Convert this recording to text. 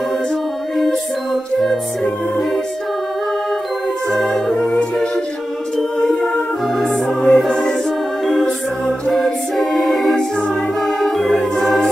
Orange, subdued.